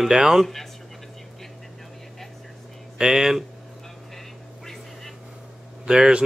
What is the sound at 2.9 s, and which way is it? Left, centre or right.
Speech, centre.